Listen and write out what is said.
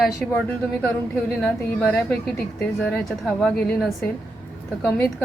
अशी बॉटल तुम्ही करून ठेवली ना, ती बऱ्यापैकी टिकते. जर ह्याच्यात हवा गेली नसेल तर कमीत.